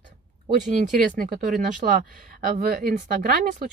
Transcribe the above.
Очень интересный, который нашла в Инстаграме.